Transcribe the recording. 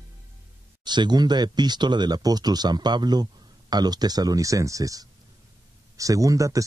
Segunda epístola del apóstol San Pablo a los Tesalonicenses. Segunda.